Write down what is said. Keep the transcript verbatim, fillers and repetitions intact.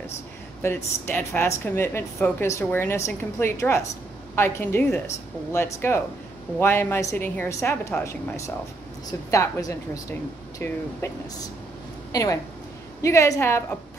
But it's steadfast commitment, focused awareness, and complete trust. I can do this. Let's go. Why am I sitting here sabotaging myself? So that was interesting to witness. Anyway, you guys have a